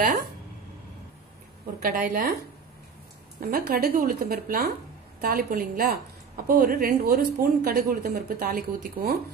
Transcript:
ஒரு கடாயில் நம்ம கடுகு உளுத்தம் பருப்புலாம் தாளிப்போம் இல்லைங்களா? அப்போ ஒரு ஸ்பூன் கடுகு உளுத்தம் பருப்பு தாளிக்கு ஊற்றிக்குவோம்.